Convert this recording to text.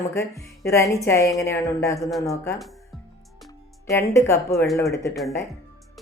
നമുക്ക് ഇറാനി ചായ എങ്ങനെയാണ് ഉണ്ടാക്കുന്നത് നോക്കാം. 2 കപ്പ് വെള്ളം എടുത്തിട്ടുണ്ട്.